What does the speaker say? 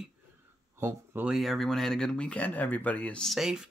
Hopefully everyone had a good weekend. Everybody is safe.